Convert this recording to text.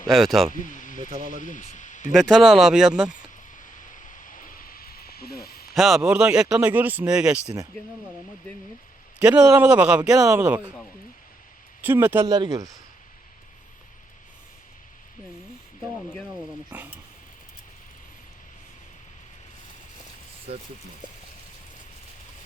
Evet abi. Bir metal alabilir misin? Bir metal al abi yandan. Bu değil mi? He abi, oradan ekranda görürsün neye geçtiğini. Genel arama demir. Genel aramada bak abi. Genel aramada bak. Tamam. Tüm metalleri görür. Demir. Tamam, genel arama şu an. Sert tutma.